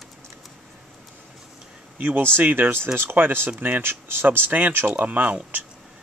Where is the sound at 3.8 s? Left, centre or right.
Right.